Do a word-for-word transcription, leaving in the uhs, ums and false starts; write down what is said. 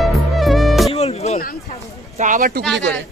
কি বলবি বল? তা আবার টুকলি করে।